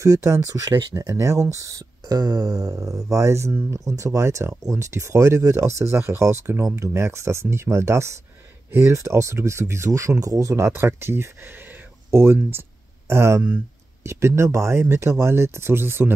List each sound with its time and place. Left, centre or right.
0.0 s speech: right
1.0 s speech: right
2.4 s speech: right